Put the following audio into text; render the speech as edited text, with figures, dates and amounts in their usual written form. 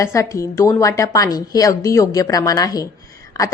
यासाठी 2 वाट्या पाणी हे अगदी योग्य प्रमाण आहे. आता.